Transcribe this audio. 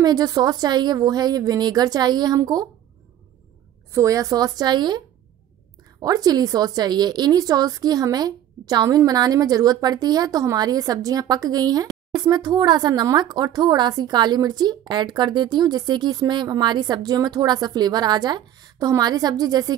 हमें जो सॉस चाहिए वो है ये विनेगर चाहिए हमको, सोया सॉस चाहिए और चिली सॉस चाहिए। इन्हीं सॉस की हमें चाउमीन बनाने में ज़रूरत पड़ती है। तो हमारी ये सब्जियां पक गई हैं। इसमें थोड़ा सा नमक और थोड़ा सी काली मिर्ची ऐड कर देती हूँ, जिससे कि इसमें हमारी सब्जियों में थोड़ा सा फ्लेवर आ जाए। तो हमारी सब्जी जैसे